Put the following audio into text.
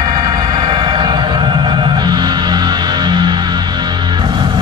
(no speech)